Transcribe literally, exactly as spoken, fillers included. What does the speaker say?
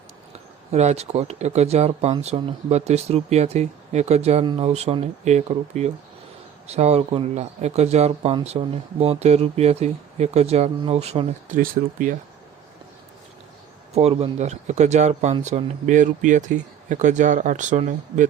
રાજકોટ એક હજાર પાંચસો ને બત્રીસ રૂપિયાથી એક હજાર નવસો ને એક રૂપિયો. સાવરકુંડલા એક હજાર પાંચસો ને બોતેર રૂપિયાથી એક હજાર નવસો ને ત્રીસ રૂપિયા. પોરબંદર એક હજાર પાંચસો ને બે રૂપિયાથી એક હજાર આઠસો ને બે.